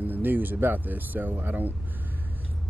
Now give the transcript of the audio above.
In the news about this, so I don't.